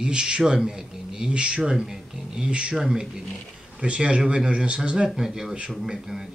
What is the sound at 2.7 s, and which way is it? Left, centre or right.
Speech, centre.